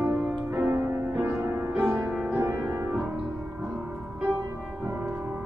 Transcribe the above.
(no speech)